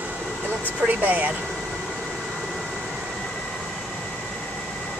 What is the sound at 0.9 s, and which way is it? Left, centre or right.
Speech, right.